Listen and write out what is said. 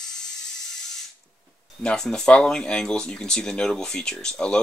Now from the following angles you can see the notable features. A low